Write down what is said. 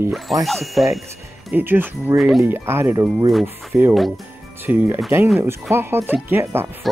The ice effect, it just really added a real feel to a game that was quite hard to get that.